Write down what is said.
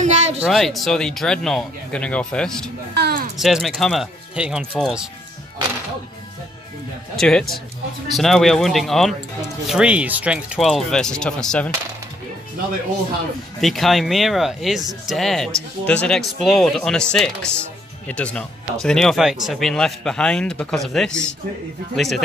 Right, so the Dreadnought gonna go first. Seismic Hammer hitting on 4s. 2 hits. So now we are wounding on 3, strength 12 versus toughness 7. Now they all have. The Chimera is dead. Does it explode on a 6? It does not. So the Neophytes have been left behind because of this. At least I